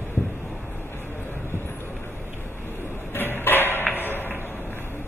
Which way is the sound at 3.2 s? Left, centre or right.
Left.